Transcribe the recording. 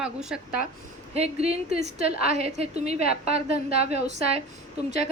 मागू शकता. हे ग्रीन क्रिस्टल आहेत. हे तुम्ही व्यापार, धंदा, व्यवसाय तुमच्या.